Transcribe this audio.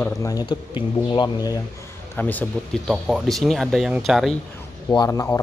Warnanya itu pink bunglon ya yang kami sebut di toko. Di sini ada yang cari warna